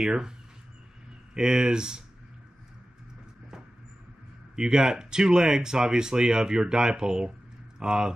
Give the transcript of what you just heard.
Here is you got two legs, obviously, of your dipole.